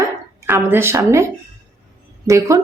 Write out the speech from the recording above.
আমাদের সামনে দেখুন।